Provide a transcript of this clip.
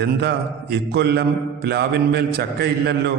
എന്താ ഇക്കൊല്ലം പ്ലാവിന്മേൽ ചക്കയില്ലല്ലോ?